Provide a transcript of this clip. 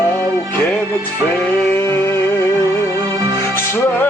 Całkiem twym.